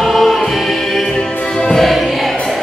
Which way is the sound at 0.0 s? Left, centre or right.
Centre.